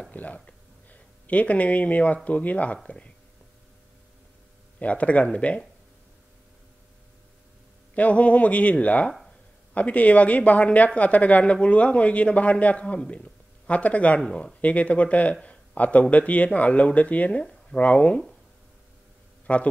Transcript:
වෙලාවට. ඒක නෙවෙයි මේ වස්තුව කියලා අහක් කර හැකියි. ඒ අතට ගන්න බෑ. දැන් ඔහොම ඔහොම ගිහිල්ලා අපිට ඒ වගේ භාණ්ඩයක් අතට ගන්න පුළුවන්. ඔය කියන භාණ්ඩයක් හම්බ වෙනවා. අතට ගන්නවා. ඒක එතකොට අත උඩ තියෙන, අල්ල උඩ තියෙන රවුම් රතු.